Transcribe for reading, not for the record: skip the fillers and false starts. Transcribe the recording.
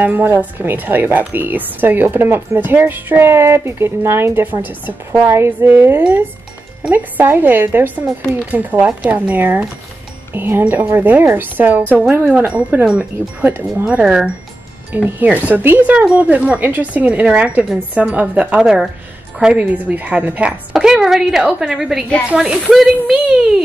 What else can we tell you about these? So you open them up from the tear strip. You get 9 different surprises. I'm excited. There's some of who you can collect down there and over there. So when we want to open them, you put water in here. So these are a little bit more interesting and interactive than some of the other Crybabies we've had in the past. Okay, we're ready to open. Everybody gets one, including me.